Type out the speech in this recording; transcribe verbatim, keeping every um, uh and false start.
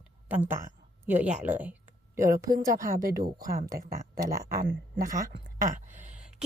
ต่างๆ เยอะแยะเลย เดี๋ยวเราเพิ่งจะพาไปดูความแตกต่างแต่ละอันนะคะอ่ะ